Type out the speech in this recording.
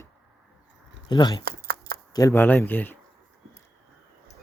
Gel bakayım. Gel bağlayayım gel.